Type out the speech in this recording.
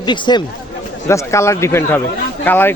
Same, just colour depend হবে, colour.